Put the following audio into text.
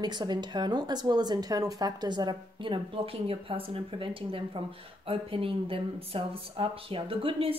Mix of internal as well as internal factors that are, you know, blocking your person and preventing them from opening themselves up here. The good news